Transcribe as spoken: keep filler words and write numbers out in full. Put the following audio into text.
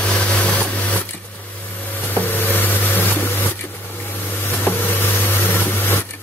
(no speech)